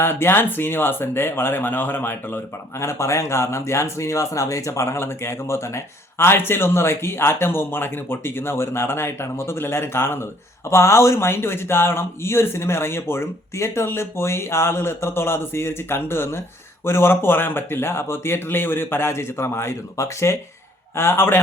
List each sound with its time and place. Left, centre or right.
0.0 s speech: left